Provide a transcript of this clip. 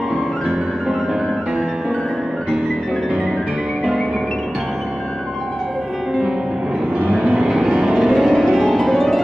(no speech)